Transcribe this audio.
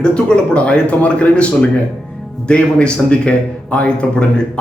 எடுத்துக்கொள்ளப்பட ஆயத்தமா இருக்கிறேன்னு சொல்லுங்க. தேவனை சந்திக்க ஆயத்தப்படுங்கள்.